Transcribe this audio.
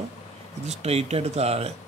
ഇത് സ്ട്രെയിറ്റായിട്ട് താഴെ.